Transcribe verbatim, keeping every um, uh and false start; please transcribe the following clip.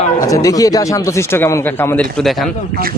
আচ্ছা দেখি এটা শান্তশিষ্ট কেমন কাকা, আমাদের একটু দেখান।